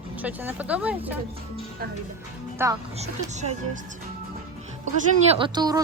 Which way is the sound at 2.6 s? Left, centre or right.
Centre.